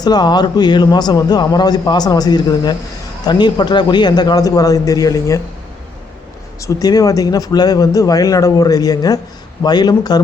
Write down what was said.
6 to 7 மாதம் வந்து அமராவதி பாசன வசதி இருக்குதுங்க. தண்ணீர் பற்றாக்குறையே எந்த காலத்துக்கு வராது இந்த ஏரியாலிங்க. சுற்றியுமே பார்த்தீங்கன்னா ஃபுல்லாகவே வந்து வயல் நடவு ஓடுற ஏரியாங்க. வயலும்.